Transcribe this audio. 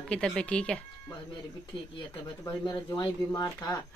आपकी तबीयत ठीक है? बस मेरी भी ठीक ही है तबीयत, बस मेरा जवाई बीमार था।